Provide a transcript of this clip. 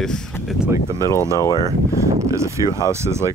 It's like the middle of nowhere. There's a few houses like